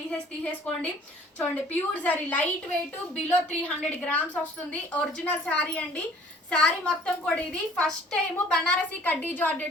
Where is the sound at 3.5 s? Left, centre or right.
Centre.